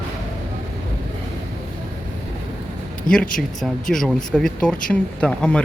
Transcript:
Гірчиця діжонська від Торчин та